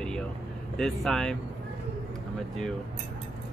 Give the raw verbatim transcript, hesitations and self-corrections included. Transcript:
Video. This time, I'm gonna do.